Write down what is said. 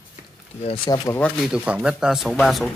Thì xe của các bác đi từ khoảng mét 63 64.